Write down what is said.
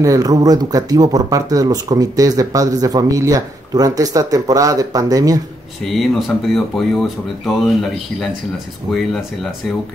En el rubro educativo por parte de los comités de padres de familia durante esta temporada de pandemia? Sí, nos han pedido apoyo sobre todo en la vigilancia en las escuelas, el aseo.